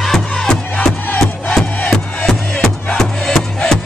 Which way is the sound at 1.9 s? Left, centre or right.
Centre.